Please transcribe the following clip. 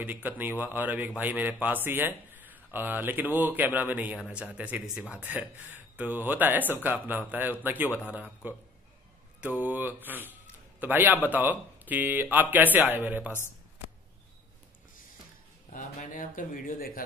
दिक्कत नहीं हुआ। और अभी एक भाई मेरे पास ही है, लेकिन वो कैमरा में नहीं आना चाहते, सीधी सी बात है। तो होता है, सबका अपना होता है, उतना क्यों बताना आपको। तो भाई आप बताओ कि आप कैसे आए मेरे पास? मैंने आपका वीडियो देखा।